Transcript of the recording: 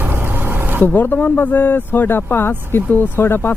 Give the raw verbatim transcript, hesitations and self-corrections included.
তো বর্তমান বাজে ছয়টা পাঁচ, কিন্তু ছয়টা পাঁচ।